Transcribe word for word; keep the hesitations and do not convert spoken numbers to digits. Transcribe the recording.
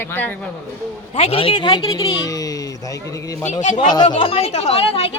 ধাই কিরি কিরি, ধাই কিরি কিরি। ধাই কিরি কিরি মানে হচ্ছে তাড়াতাড়ি। বলো ধাই।